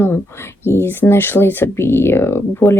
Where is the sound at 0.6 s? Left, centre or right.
Left.